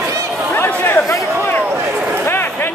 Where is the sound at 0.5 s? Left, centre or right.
Left.